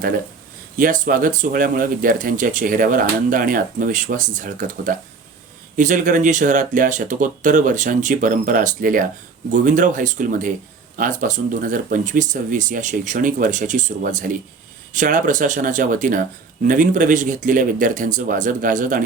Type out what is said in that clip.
आलं. या स्वागत सोहळ्यामुळे विद्यार्थ्यांच्या चेहऱ्यावर आनंद आणि आत्मविश्वास झळकत होता. इचलकरंजी शहरातल्या शतकोत्तर वर्षांची परंपरा असलेल्या गोविंदराव हायस्कूलमध्ये आजपासून 2025-26 या शैक्षणिक वर्षाची सुरुवात झाली. शाळा प्रशासनाच्या वतीनं नवीन प्रवेश घेतलेल्या विद्यार्थ्यांचं वाजत गाजत आणि